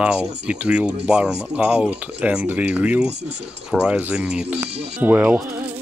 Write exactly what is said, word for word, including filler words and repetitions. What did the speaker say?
Now it will burn out and we will fry the meat. Well,